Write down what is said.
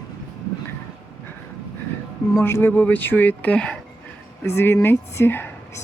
Можливо, ви чуєте дзвіниці.